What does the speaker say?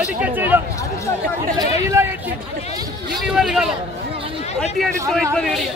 அடிக்க செய்தார். இந்த கைலாயத்தில் இனி வருகாலம் அடி எடுத்து வைப்பது கிடையாது.